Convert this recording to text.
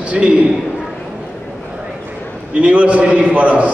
University for us.